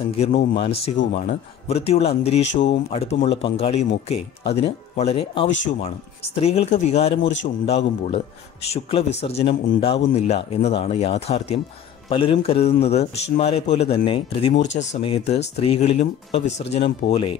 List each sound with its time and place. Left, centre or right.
0.1 s a man's voice: left